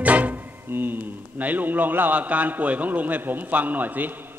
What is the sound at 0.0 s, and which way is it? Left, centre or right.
Music, right.